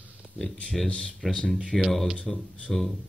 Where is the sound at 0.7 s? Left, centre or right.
Centre.